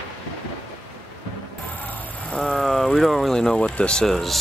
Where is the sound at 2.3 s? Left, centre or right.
Centre.